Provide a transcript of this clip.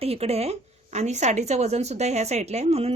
इकडे आहे आणि साडीचं वजनसुद्धा ह्या साईडला आहे, म्हणून.